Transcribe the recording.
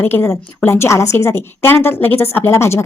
केले जातात, फुलांची आरास केली जाते. त्यानंतर लगेचच आपल्याला भाजी.